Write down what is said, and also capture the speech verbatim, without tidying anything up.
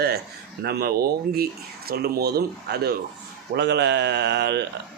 நம்ம ஓங்கி சொல்லும் போதும் அது உலகில்.